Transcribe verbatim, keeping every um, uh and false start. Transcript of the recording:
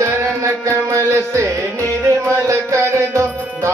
चरण कमल से निर्मल कर दो।